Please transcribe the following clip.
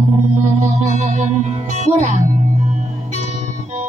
Kurang.